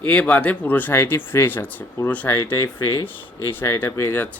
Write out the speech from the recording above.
এ বাদে পুরো শাড়িটি ফ্রেশ আছে, পুরো শাড়িটাই ফ্রেশ। এই শাড়িটা পেয়ে যাচ্ছে।